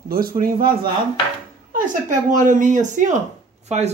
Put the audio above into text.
Dois furinhos vazados. Aí você pega um araminho assim, ó. Faz